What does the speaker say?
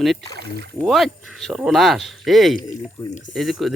Minute. ওই সর্বনাশ, এই এই যে।